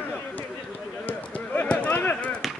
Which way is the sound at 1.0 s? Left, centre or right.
Left.